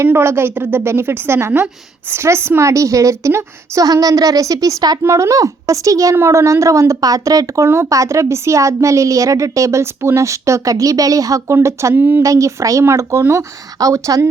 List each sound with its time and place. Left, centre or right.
0.1 s a woman's voice: right
3.8 s speech: right
5.0 s a woman's voice: right
6.1 s a woman's voice: right
11.9 s speech: right
12.2 s a woman's voice: right